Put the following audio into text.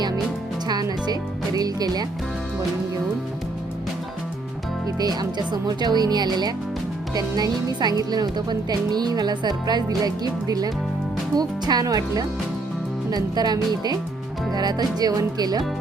आम्ही छान असे रील केल्या बनवून घेऊन. इथे आमच्या समोरच्या वहिनी आलेल्या, त्यांनाही मी सांगितलं नव्हतं, पण त्यांनी मला सरप्राईज दिलं, गिफ्ट दिलं, खूप छान वाटलं. नंतर आम्ही इथे घरातच जेवण केलं.